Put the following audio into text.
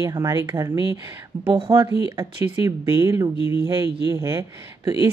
हमारे घर में बहुत ही अच्छी सी बेल उगी हुई है, ये है। तो इस।